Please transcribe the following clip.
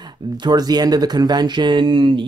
Towards the end of the convention,